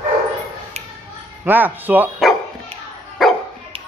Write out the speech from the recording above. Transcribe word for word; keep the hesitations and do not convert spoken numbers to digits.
Nào, xuống.